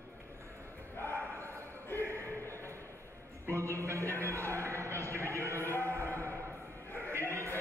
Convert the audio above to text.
Кодзов Кантемир, Северо-Кавказский федеральный округ.